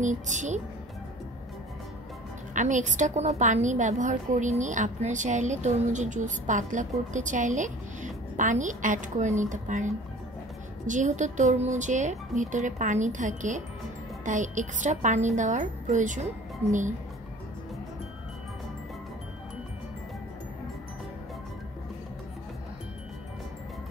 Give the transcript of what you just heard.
নিচ্ছি। আমি এক্সট্রা কোনো পানি ব্যবহার করিনি। আপনারা চাইলে তরমুজের জুস পাতলা করতে চাইলে পানি অ্যাড করে নিতে পারেন। যেহেতু তরমুজের ভিতরে পানি থাকে তাই এক্সট্রা পানি দেওয়ার প্রয়োজন নেই।